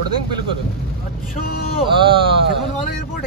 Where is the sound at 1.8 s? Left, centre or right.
Centre.